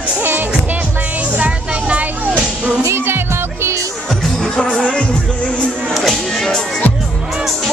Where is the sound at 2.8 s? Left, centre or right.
Right.